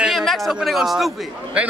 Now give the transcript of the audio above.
Me and Maxo finna go stupid.